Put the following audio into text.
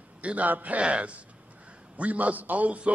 In our past, we must also